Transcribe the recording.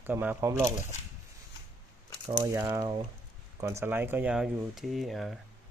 ก็มาพร้อมลอกเลยครับ ก็ยาวก่อนสไลด์ก็ยาวอยู่ที่